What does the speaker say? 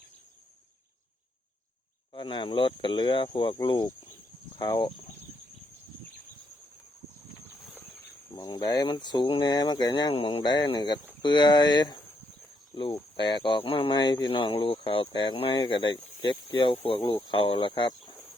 พอน้ำลดก็เหลือพวกลูก เขา หม่องใดมันสูงแน่มันก็ยั่งหม่องใดนี่ก็เปื่อย ลูกแตกออกมาใหม่พี่น้องลูกเขาแตกใหม่ก็ได้เก็บเกี่ยวพวกลูกเขาละครับ